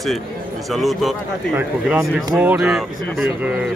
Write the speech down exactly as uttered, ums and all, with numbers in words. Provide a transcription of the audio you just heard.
Sì, vi saluto. Ecco, grande cuore per